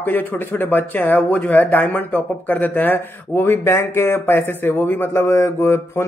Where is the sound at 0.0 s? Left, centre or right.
Left.